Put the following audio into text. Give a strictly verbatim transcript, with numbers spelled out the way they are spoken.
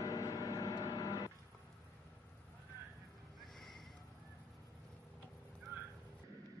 (no speech)